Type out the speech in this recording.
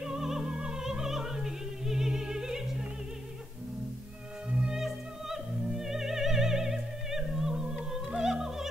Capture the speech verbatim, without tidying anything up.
(no speech)